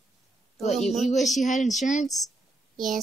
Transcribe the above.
What, you wish you had insurance? Yes.